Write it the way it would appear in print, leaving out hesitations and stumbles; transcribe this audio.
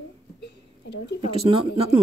I don't Like there's nothing.